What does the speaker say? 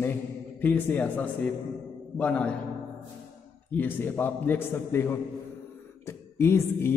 फिर से ऐसा शेप बनाया, ये शेप आप देख सकते हो। तो इस।